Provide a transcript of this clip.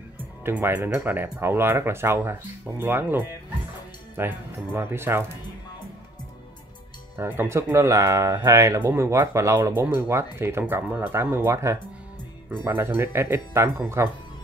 Trưng bày lên rất là đẹp, hậu loa rất là sâu ha, bóng loáng luôn. Đây, thùng loa phía sau. Công suất nó là 2 là 40W và lâu là 40W, thì tổng cộng nó là 80W ha. Panasonic SX800.